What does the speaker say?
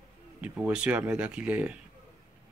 Du professeur Ahmed Akilèyè.